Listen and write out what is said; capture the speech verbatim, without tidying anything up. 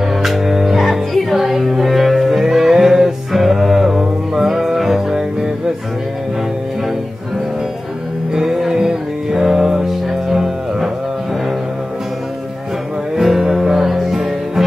There's so much magnificence in the ocean.